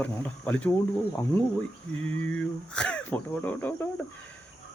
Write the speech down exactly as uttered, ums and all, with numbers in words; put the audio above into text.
വലിച്ചുകൊണ്ട് പോകും, അങ്ങ് പോയി. അയ്യോ, പോട്ടെ പോട്ടെ പോട്ടെ പോട്ടെ പോട്ടെ.